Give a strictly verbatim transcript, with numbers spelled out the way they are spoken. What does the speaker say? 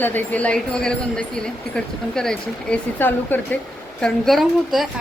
आता इथली लाईट वगैरे बंद केली, तिकडची पण करायची. ए सी चालू करते कारण गरम होतंय.